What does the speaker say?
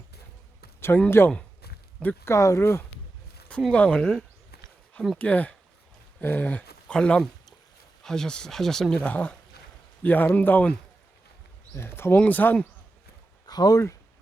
전경, 늦가을의 풍광을 함께 관람하셨습니다. 이 아름다운 도봉산 가을.